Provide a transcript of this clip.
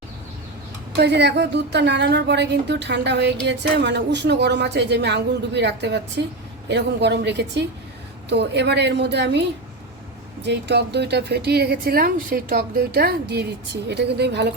তো এই যে দেখো, দুধটা নাড়ানোর পরে কিন্তু ঠান্ডা হয়ে গিয়েছে, মানে উষ্ণ গরম আছে। এই যে আমি আঙ্গুল ডুবিয়ে রাখতে পারছি, এরকম গরম রেখেছি। তো এবারে এর মধ্যে আমি যেই টক দইটা ফেটিয়ে রেখেছিলাম সেই টক দইটা দিয়ে দিচ্ছি। এটা কিন্তু আমি ভালো।